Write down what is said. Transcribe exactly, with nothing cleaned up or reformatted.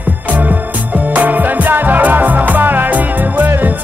Jah Rastafari really.